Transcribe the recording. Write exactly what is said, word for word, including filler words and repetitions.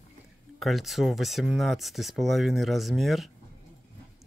Кольцо восемнадцать с половиной размер.